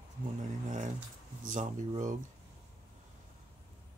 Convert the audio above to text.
199 Zombie Rogue.